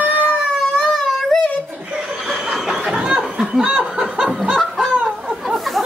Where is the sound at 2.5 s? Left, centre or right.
Centre.